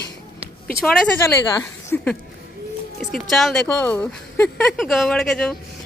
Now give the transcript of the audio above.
पिछवाड़े से चलेगा। इसकी चाल देखो। गोबर के जो।